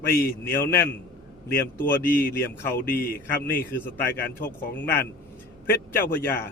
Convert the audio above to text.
ตีเหนียวแน่น เหลี่ยมตัวดีเหลี่ยมเข่าดีครับนี่คือสไตล์การชกของด้านเพชรเจ้าพระยา